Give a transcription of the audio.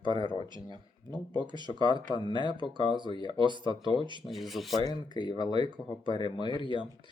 Переродження. Ну, поки що карта не показує остаточної зупинки і великого перемир'я.